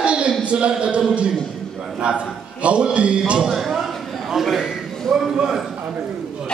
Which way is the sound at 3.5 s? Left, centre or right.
Centre.